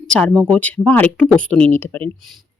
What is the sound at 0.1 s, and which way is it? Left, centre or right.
Speech, centre.